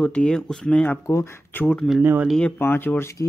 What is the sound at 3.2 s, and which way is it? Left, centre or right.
Speech, left.